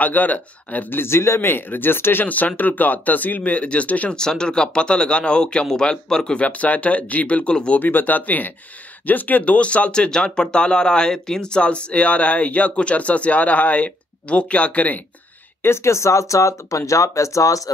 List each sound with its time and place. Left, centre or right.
0.0 s speech: left
0.9 s speech: left
2.2 s speech: left
4.1 s speech: centre
6.4 s speech: left
7.8 s speech: left
15.6 s speech: left